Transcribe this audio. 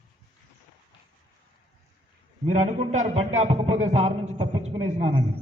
మీరు అనుకుంటారు బండి ఆపకపోతే సార్ నుంచి తప్పించుకునేసినానని.